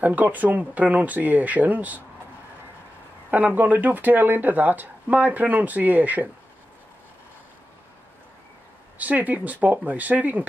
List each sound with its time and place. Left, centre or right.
0.0 s speech: centre
3.3 s speech: right
8.9 s speech: centre